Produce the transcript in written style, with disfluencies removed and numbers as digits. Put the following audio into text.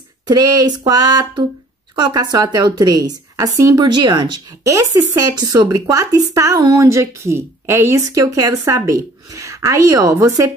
3, 4, deixa eu colocar só até o 3, assim por diante. Esse 7 sobre 4 está onde aqui? É isso que eu quero saber. Aí, ó, você